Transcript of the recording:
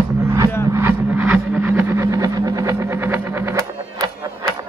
Yeah.